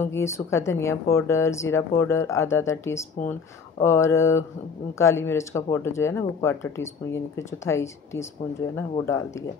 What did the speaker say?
सूखा धनिया पाउडर, ज़ीरा पाउडर आधा आधा टीस्पून और काली मिर्च का पाउडर जो है ना वो क्वार्टर टीस्पून यानी कि चौथाई टीस्पून जो है ना वो डाल दिया।